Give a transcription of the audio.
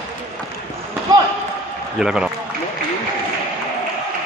11 all.